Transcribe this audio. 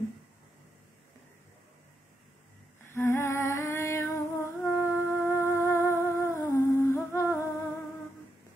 I won't.